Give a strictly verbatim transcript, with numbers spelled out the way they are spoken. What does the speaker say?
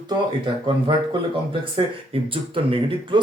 এটা কনভার্ট করলে কমপ্লেক্সে ইফযুক্ত নেগেটিভ ক্লোজ।